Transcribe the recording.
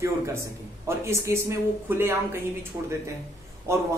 कर सकें। और इस केस में वो खुलेआम कहीं भी छोड़ देते हैं और।